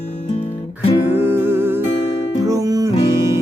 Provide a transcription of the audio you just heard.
คือพรุ่งนี้